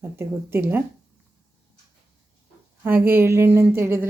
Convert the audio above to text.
ಮತ್ತು ಗೊತ್ತಿಲ್ಲ. ಹಾಗೆ ಎಳ್ಳೆಣ್ಣೆ ಅಂತೇಳಿದರೆ.